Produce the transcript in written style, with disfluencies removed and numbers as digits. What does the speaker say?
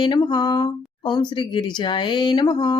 નમઃ. ઓમ શ્રી ગિરિજાય નમઃ.